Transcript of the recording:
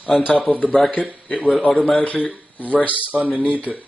On top of the bracket, it will automatically rest underneath it.